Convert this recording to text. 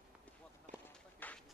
Des boîtes هنا في فرنسا.